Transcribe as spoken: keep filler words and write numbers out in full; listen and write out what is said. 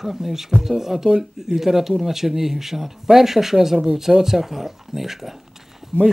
Книжка, то, а то літературна Чернігівщина. Перше, що я зробив, це оця книжка. Ми.